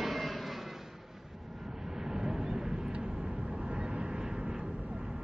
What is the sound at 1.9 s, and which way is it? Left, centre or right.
Vehicle, centre.